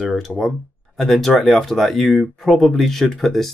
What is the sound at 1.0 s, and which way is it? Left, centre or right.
Speech, centre.